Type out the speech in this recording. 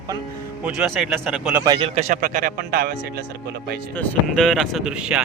आपण उजव्या साईडला सरकवलं पाहिजे, कशा प्रकारे आपण डाव्या साईडला सरकवलं पाहिजे. तर सुंदर असं दृश्य आहे.